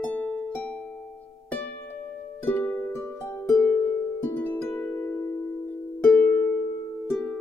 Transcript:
(no speech)